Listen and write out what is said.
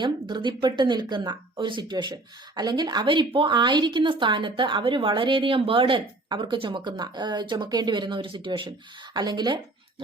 ധൃതിപ്പെട്ട് നിൽക്കുന്ന ഒരു സിറ്റുവേഷൻ, അല്ലെങ്കിൽ അവരിപ്പോൾ ആയിരിക്കുന്ന സ്ഥാനത്ത് അവർ വളരെയധികം ബേർഡൻ അവർക്ക് ചുമക്കേണ്ടി വരുന്ന ഒരു സിറ്റുവേഷൻ, അല്ലെങ്കിൽ.